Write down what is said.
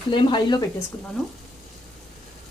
Flame హైలో పెట్టేసుకున్నాను.